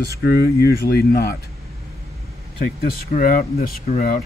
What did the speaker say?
The screw, usually not. Take this screw out, this screw out.